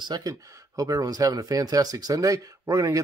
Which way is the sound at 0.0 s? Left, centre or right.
Right.